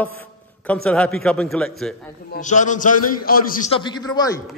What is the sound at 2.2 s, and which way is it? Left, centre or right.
A man's voice, left.